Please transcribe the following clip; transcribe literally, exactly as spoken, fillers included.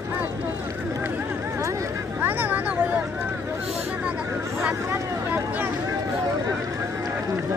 Mana mana oyoqdan mana.